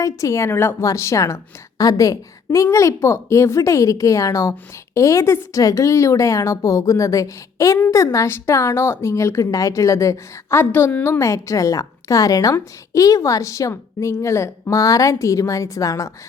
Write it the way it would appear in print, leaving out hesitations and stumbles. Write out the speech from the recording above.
ചെയ്യാനുള്ള വർഷമാണ്. അതെ, നിങ്ങളിപ്പോൾ എവിടെ ഇരിക്കുകയാണോ, ഏത് സ്ട്രഗിളിലൂടെയാണോ പോകുന്നത്, എന്ത് നഷ്ടമാണോ നിങ്ങൾക്കുണ്ടായിട്ടുള്ളത്, അതൊന്നും മാറ്ററല്ല. കാരണം ഈ വർഷം നിങ്ങൾ മാറാൻ തീരുമാനിച്ചതാണ്.